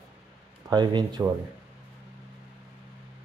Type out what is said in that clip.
5 inch wall.